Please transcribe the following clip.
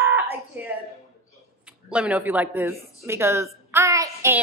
I can't. Let me know if you like this because I am.